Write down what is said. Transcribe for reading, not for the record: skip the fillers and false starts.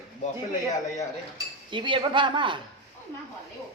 บอกเป็นระยะระยะเด้ GPS มันพามา โอ้ยมาหอดเร็ว